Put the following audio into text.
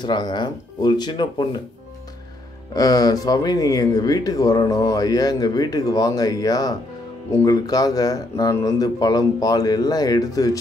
பேசுகிறாங்க. ஒரு சின்ன பொண்ணு, சுவாமி நீங்கள் எங்கள் வீட்டுக்கு வரணும் ஐயா, எங்கள் வீட்டுக்கு வாங்க ஐயா, உங்களுக்காக நான் வந்து பழம் பால் எல்லாம் எடுத்து வச்சு.